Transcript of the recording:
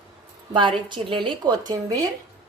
बारीक चिरलेली कोथिंबीर.